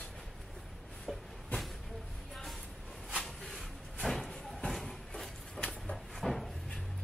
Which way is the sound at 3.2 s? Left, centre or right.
Centre.